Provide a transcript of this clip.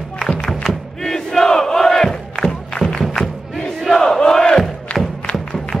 西野。